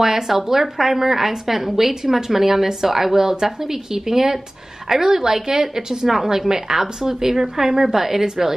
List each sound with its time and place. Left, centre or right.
0.0 s speech: centre